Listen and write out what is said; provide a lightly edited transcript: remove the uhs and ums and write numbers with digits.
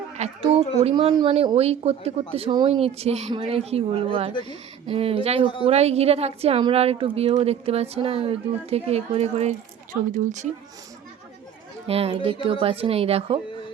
এত পরিমাণ মানে ওই করতে করতে সময় নিচ্ছে, মানে কি বলবো আর। যাই হোক, ওরাই ঘিরে থাকছে, আমরা আর একটু বিয়েও দেখতে পাচ্ছি না, ওই দূর থেকে এ করে করে ছবি তুলছি। হ্যাঁ, দেখতেও পাচ্ছি না, এই দেখো।